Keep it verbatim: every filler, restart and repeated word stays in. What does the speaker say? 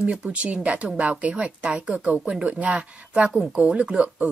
Putin đã thông báo kế hoạch tái cơ cấu quân đội Nga và củng cố lực lượng ở.